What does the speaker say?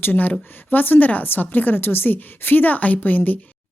కూర్చున్నారు. వసుంధర స్వప్నికను చూసి ఫిదా అయిపోయింది.